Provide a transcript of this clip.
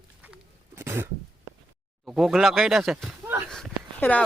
તો ઘોઘલા કઈડા છે.